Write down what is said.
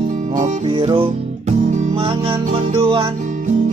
Ngopi ro mangan mendoan.